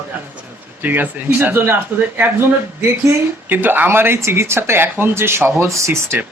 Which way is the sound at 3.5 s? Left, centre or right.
Right.